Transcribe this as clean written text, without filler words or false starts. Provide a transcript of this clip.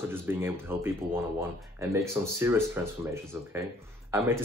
Just being able to help people one-on-one and make some serious transformations, okay? I'm here to